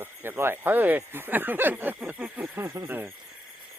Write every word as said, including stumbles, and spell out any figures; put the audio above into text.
เรียบร้อย เฮ้ย เออ